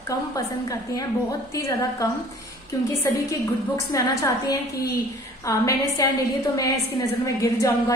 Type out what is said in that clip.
कम पसंद करते हैं, बहुत ही ज्यादा कम, क्योंकि सभी के गुड बुक्स में आना चाहते हैं कि मैंने स्टैंड ले लिया तो मैं इसकी नजर में गिर जाऊंगा।